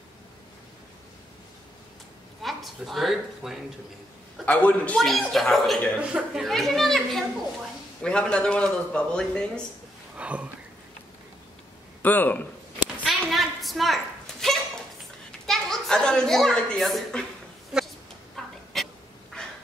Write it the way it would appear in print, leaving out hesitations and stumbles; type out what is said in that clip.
That's It's very plain to me. I wouldn't choose to have it again. Here's another pimple one. We have another one of those bubbly things. Boom. I'm not smart. Pimples. That looks I thought it was gonna be like the other. Just pop it.